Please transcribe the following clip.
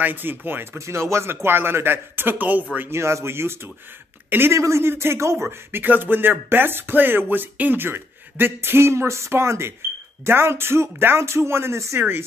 19 points. But, you know, it wasn't a Kawhi Leonard that took over, you know, as we're used to. And he didn't really need to take over because when their best player was injured, the team responded. Down 2-1 in the series.